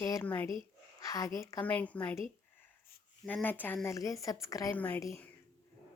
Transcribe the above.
Share ಮಾಡಿ, ಹಾಗೆ comment ಮಾಡಿ, ನನ್ನ ಚಾನಲ್ಗೆ ಸಬ್ಸ್ಕ್ರೈಬ್ ಮಾಡಿ.